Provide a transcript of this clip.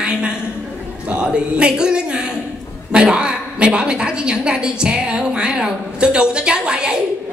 Mà. Bỏ đi. Này cưới lấy ngài. Mày bỏ à? Mày bỏ mày tháo chiếc nhẫn ra đi xe ở ngoài rồi. Tôi trù tao chết hoài vậy.